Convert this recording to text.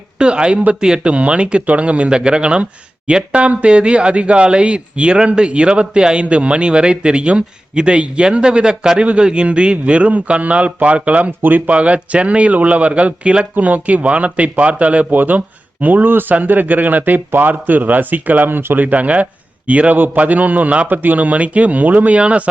8:58 மணிக்கு தொடங்கும் இந்த கிரகணம் 8ஆம் தேதி அதிகாலை 2:25 மணி வரை தெரியும். இதை எந்தவித கருவிகள் இன்றி வெறும் கண்ணால் பார்க்கலாம். குறிப்பாக சென்னையில் உள்ளவர்கள் கிழக்கு நோக்கி வானத்தை பார்த்தாலே போதும், முழு சந்திர கிரகணத்தை பார்த்து ரசிக்கலாம்னு சொல்லிட்டாங்க. இரவு 11:41 மணிக்கு முழுமையான